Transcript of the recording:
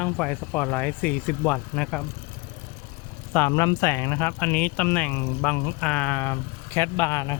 ตั้งไฟสปอตไลท์ 40 วัตต์นะครับ 3 ลำแสงนะครับ อันนี้ตำแหน่งบัง crash bar นะ